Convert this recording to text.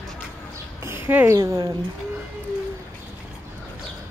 Okay then.